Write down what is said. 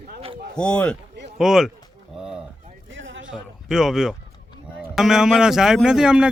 ફૂલ. ફૂલ. હા. સારું, પીઓ પીઓ. અમે અમારા સાહેબ નથી અમને.